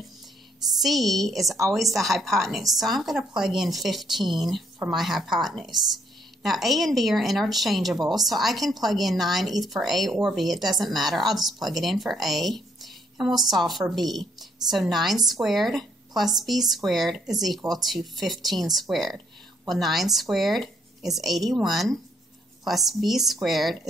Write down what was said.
C is always the hypotenuse, so I'm going to plug in 15 for my hypotenuse. Now A and B are interchangeable, so I can plug in 9 either for A or B. It doesn't matter. I'll just plug it in for A, and we'll solve for B. So 9 squared plus B squared is equal to 15 squared. Well, 9 squared is 81, plus B squared